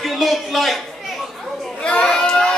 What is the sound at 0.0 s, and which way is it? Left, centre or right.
Speech, centre.